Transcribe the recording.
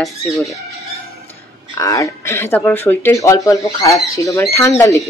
আসছি বলে। আর তারপর শরীরটা অল্প অল্প খারাপ ছিল, মানে ঠান্ডা লেগে।